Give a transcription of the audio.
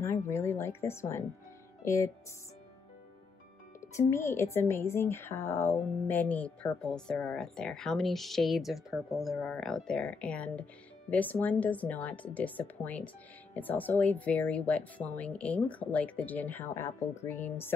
I really like this one. To me, it's amazing how many purples there are out there, how many shades of purple there are out there, and this one does not disappoint. It's also a very wet flowing ink like the Jinhao Apple Green.